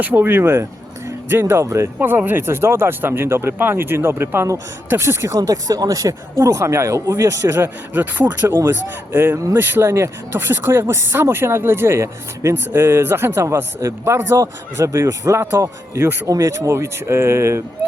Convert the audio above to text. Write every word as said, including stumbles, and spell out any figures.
Mówimy. Dzień dobry. Można później coś dodać, tam dzień dobry pani, dzień dobry panu. Te wszystkie konteksty, one się uruchamiają. Uwierzcie, że, że twórczy umysł, y, myślenie, to wszystko jakby samo się nagle dzieje. Więc y, zachęcam Was bardzo, żeby już w lato już umieć mówić y,